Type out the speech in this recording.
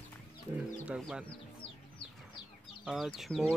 ទៅបាត់អឺឈ្មោល។